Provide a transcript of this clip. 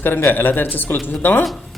రుచికరంగా ఎలా తయారు చేసుకోవాలో చూసేద్దామా?